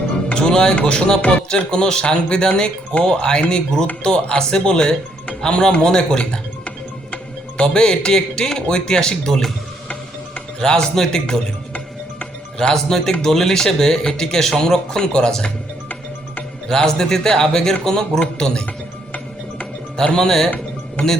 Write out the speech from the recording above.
জুলাই ঘোষণাপত্রের কোনো সাংবিধানিক ও আইনি গুরুত্ব আছে বলে আমরা মনে করি না। তবে এটি একটি ঐতিহাসিক দলিল, রাজনৈতিক দলিল। রাজনৈতিক দলিল হিসেবে এটিকে সংরক্ষণ করা যায়। রাজনীতিতে আবেগের কোনো গুরুত্ব নেই। তার মানে উনি